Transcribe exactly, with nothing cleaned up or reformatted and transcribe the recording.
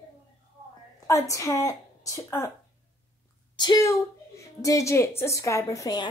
a ten, uh, two digit subscriber fan.